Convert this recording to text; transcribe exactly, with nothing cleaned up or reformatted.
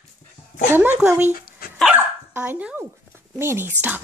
Come on, Chloe. I know. Manny, stop.